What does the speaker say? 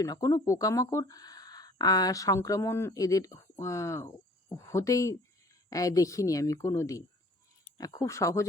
না, কোনো পোকামাকড় সংক্রমণ এদের হতেই দেখিনি আমি কোনো দিন। খুব সহজে।